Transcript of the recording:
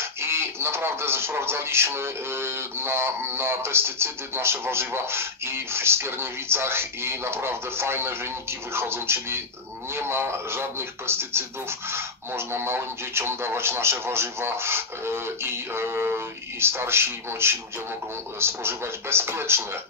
I naprawdę sprawdzaliśmy na pestycydy nasze warzywa i w Skierniewicach i naprawdę fajne wyniki wychodzą, czyli nie ma żadnych pestycydów, można małym dzieciom dawać nasze warzywa i starsi i młodsi ludzie mogą spożywać bezpieczne.